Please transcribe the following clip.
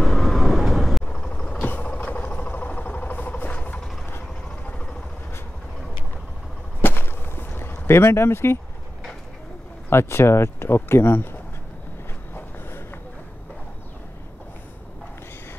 Payment है इसकी? अच्छा ओके मैम।